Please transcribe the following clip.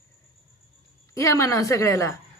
या म्हणा सगळ्याला.